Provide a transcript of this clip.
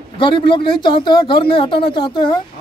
गरीब लोग नहीं चाहते हैं, घर नहीं हटाना चाहते हैं।